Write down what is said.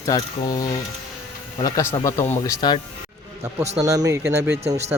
Start kung malakas na ba itong mag-start. Tapos na namin ikinabit yung star.